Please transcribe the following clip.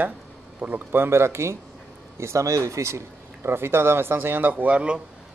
Por lo que pueden ver aquí, y está medio difícil. Rafita me está enseñando a jugarlo.